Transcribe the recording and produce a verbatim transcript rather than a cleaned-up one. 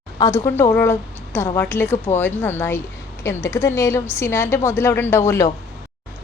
അതുകൊണ്ട് ഓളോളെ തറവാട്ടിലേക്ക് പോയത് നന്നായി. എന്തൊക്കെ തന്നെയായാലും സിനാന്റെ മുതൽ അവിടെ ഉണ്ടാവുമല്ലോ.